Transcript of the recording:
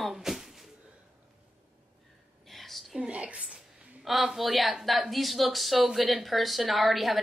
Nasty. Next. Well, yeah, these look so good in person. I already have an